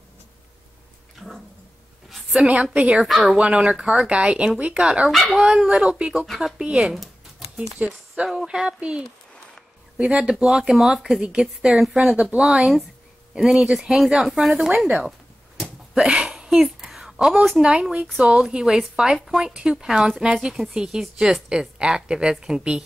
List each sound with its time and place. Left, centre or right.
2.0 s a sound: centre
2.4 s speech: right
5.1 s speech: centre
5.7 s speech: centre
6.2 s speech: centre
6.6 s speech: centre
7.8 s speech: right
8.5 s speech: centre
15.6 s a sound: centre
17.6 s speech: centre